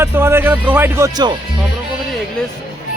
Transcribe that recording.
তোমাদের এখানে প্রোভাইড করছো? সব রকমেরই এগলেস।